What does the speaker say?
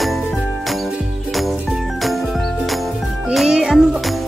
Eh, ano ba?